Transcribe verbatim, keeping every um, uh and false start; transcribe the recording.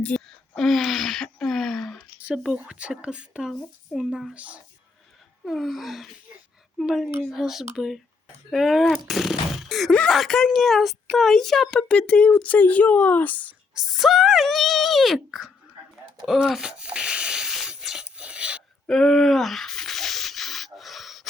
Забув, це кристал у нас. Ах, блін, розбив. Наконец-то я победил цей йос! Сонік! Ех.